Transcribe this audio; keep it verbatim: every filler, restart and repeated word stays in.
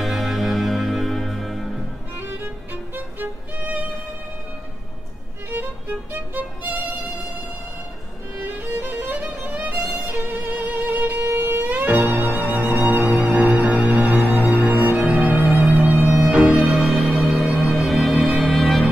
(no speech)